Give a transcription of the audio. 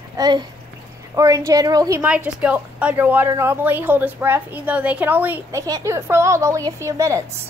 Or in general, he might just go underwater normally, hold his breath, even though they can't do it for long, only a few minutes.